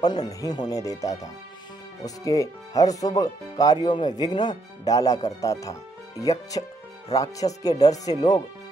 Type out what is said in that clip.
नहीं होने देता था। उसके हर शुभ कार्यों में विघ्न डाला करता था। यक्ष राक्षस के डर से लोग।